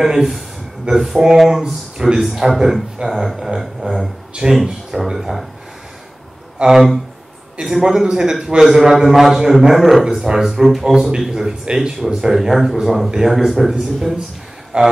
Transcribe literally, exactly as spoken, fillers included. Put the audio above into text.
If the forms through this happened uh, uh, uh, changed throughout the time. Um, it's important to say that he was a rather marginal member of the STARS group, also because of his age. He was very young, he was one of the youngest participants.